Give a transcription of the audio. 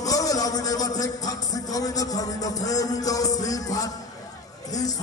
Gorilla, we never take taxi, going no carry no pay, we don't sleep at. Please.